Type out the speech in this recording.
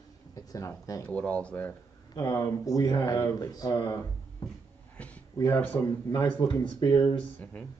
It's in our thing. What all's there? We have some nice looking spears. Mm-hmm.